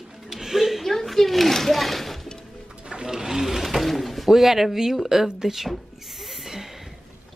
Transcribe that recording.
We got a view of the trees.